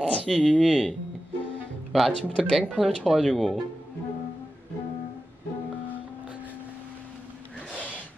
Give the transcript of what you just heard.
지. 왜 아침부터 깽판을 쳐가지고.